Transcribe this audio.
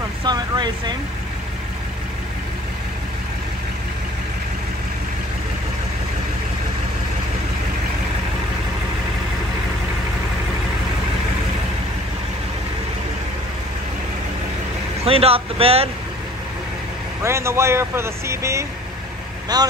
From Summit Racing. Cleaned off the bed, ran the wire for the CB, mounted.